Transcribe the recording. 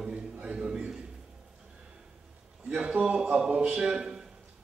Αηδονίδη. Γι' αυτό απόψε